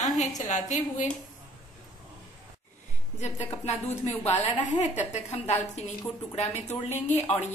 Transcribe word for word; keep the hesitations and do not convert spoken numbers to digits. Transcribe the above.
है चलाते हुए। जब तक अपना दूध में उबाल आ रहा है तब तक हम दालचीनी को टुकड़ा में तोड़ लेंगे और।